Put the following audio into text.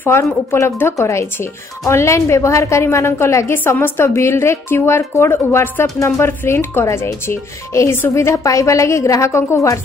Form ଉପଲବ୍ଧ କରାଇଛି। Online ବ୍ୟବହାରକାରୀମାନଙ୍କ ଲାଗି ସମସ୍ତ ବିଲ୍ରେ QR code, WhatsApp number print କରାଯାଇଛି। ଏହି ସୁବିଧା ପାଇବା ଲାଗି ଗ୍ରାହକଙ୍କୁ।